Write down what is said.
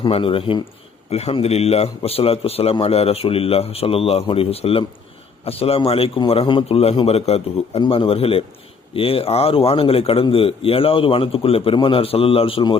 ரஹீம். அல்ஹம்துலில்லாஹ் வஸ்ஸலாத்து வஸ்ஸலாம் அலா ரசூலில்லாஹ் ஸல்லல்லாஹு அலைஹி வஸல்லம். அஸ்ஸலாமு அலைக்கும் வரஹ்மத்துல்லாஹி வபரகாத்துஹு. அன்பானவர்களே, 6 வானங்களை கடந்து 7வது வானத்துக்குள்ள பெருமானார் ஸல்லல்லாஹு அலைஹி வஸல்லம்.